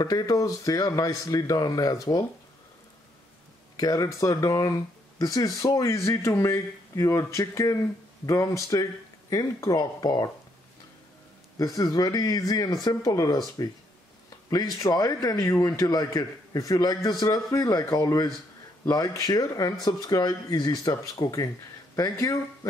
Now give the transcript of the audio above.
Potatoes, they are nicely done as well. Carrots are done. This is so easy to make your chicken drumstick in crockpot. This is very easy and simple recipe. Please try it and you will like it. If you like this recipe, like always, like, share and subscribe Easy Steps Cooking. Thank you.